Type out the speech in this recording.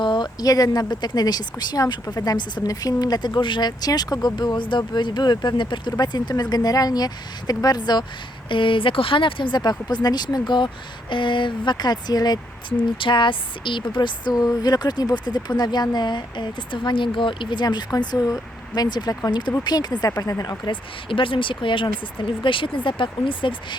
Jeden nabytek, na jeden się skusiłam, już opowiadałam stosowny filmik, dlatego że ciężko go było zdobyć, były pewne perturbacje, natomiast generalnie tak bardzo zakochana w tym zapachu. Poznaliśmy go w wakacje, letni czas i po prostu wielokrotnie było wtedy ponawiane testowanie go i wiedziałam, że w końcu będzie flakonik. To był piękny zapach na ten okres i bardzo mi się kojarzący z tym. I w ogóle świetny zapach unisex.